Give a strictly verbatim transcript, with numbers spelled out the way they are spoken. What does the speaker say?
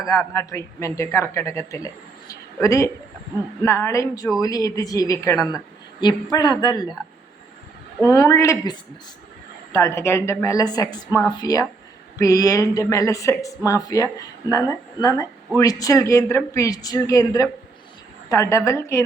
ആ ട്രീറ്റ്മെൻറ്റ് കർക്കിടകത്തിൽ. ഒരു നാളെയും ജോലി ചെയ്ത് ജീവിക്കണമെന്ന്. ഇപ്പോഴതല്ല, ഓൺലി ബിസിനസ്. തടകലിന്റെ മേലെ സെക്സ് മാഫിയ, പിഴിയലിന്റെ മേലെ സെക്സ് മാഫിയ, എന്നാണ് എന്നാണ് ഉഴിച്ചിൽ കേന്ദ്രം, പിഴിച്ചിൽ കേന്ദ്രം, തടവൽ കേന്ദ്രം.